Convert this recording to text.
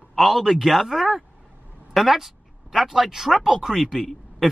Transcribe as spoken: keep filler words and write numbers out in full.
All together? And that's, that's like triple creepy. If